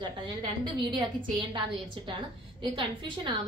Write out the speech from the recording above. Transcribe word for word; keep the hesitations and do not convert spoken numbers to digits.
കേട്ടോ. ഞാൻ രണ്ട് വീഡിയോ ആക്കി ചെയ്യണ്ടെന്ന് വിചാരിച്ചിട്ടാണ്, നിങ്ങൾക്ക് കൺഫ്യൂഷൻ ആവും.